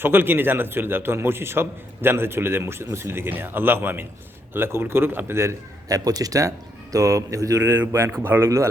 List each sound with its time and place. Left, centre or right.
0.0 s a man's voice: right
5.9 s speech: right
6.9 s mantra: right
7.7 s a man's voice: right
8.4 s mantra: right